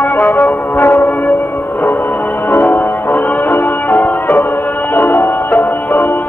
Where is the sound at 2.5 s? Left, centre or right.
Left.